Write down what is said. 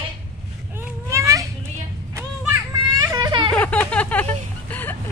Dulu ya. Enggak, Ma.